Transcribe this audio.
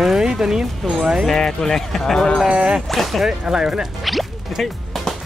ฮ้ย ตัวนี้สวย แลตัวแล ตัวแลเฮ้ย อะไรวะเนี่ย เฮ้ย